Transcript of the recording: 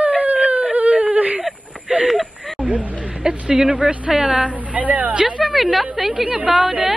It's the universe, Tayana. I know. Just when we're not thinking about it.